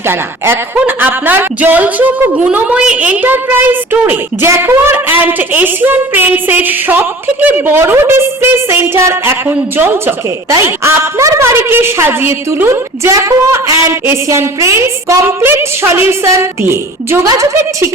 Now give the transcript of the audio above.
ঠিকানা এখন আপনার জলচক গুণময়ী এন্টারপ্রাইজ স্টোরে। জ্যাকোয়ার অ্যান্ড এশিয়ান পেইন্টস এর সব থেকে বড় ডিসপ্লে সেন্টার এখন জলচকে। তাই আপনার বাড়িকে সাজিয়ে তুলুন Jaquar and Asian Paints complete solution দিয়ে। যোগাযোগের ঠিকানা।